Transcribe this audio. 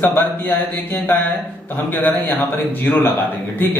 इसका वर्ग किया है तो एक ही अंक आया है, तो हम क्या करेंगे, यहाँ पर एक जीरो लगा देंगे, ठीक है।